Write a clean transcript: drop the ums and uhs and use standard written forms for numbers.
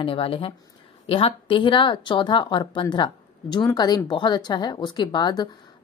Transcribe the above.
रहने वाले हैं। यहाँ 13, 14 और 15 जून का दिन बहुत अच्छा है। उसके बाद